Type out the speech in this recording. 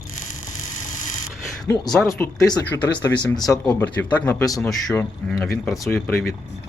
Ну, зараз тут 1380 обертів. Так написано, що він працює при